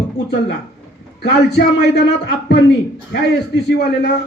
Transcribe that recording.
उचलला. कालच्या मैदानात आप्पांनी ह्या STC वाल्याला.